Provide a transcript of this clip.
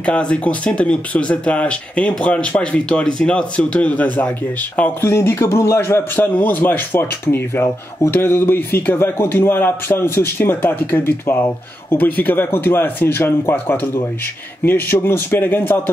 Casa e com 60 mil pessoas atrás, a empurrar-nos para as vitórias e enaltecer o treinador das Águias. Ao que tudo indica, Bruno Lage vai apostar no 11 mais forte disponível. O treinador do Benfica vai continuar a apostar no seu sistema tático habitual. O Benfica vai continuar assim a jogar num 4-4-2. Neste jogo não se espera grandes alterações.